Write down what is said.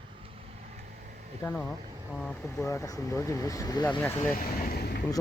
এখানেও খুব বড় একটা সুন্দর জিনিস, এগুলো আমি আসলে কোনো।